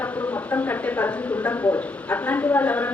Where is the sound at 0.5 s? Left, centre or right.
Left.